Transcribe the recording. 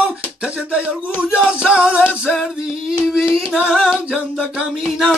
Te sientes orgullosa de ser divina y anda caminando.